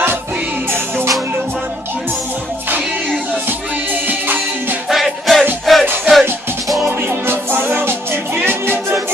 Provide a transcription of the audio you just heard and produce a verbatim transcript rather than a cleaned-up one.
Vie. The only one ki manman ki je suis. Hey, hey, hey, hey. Omi na falam, jigéen ñi.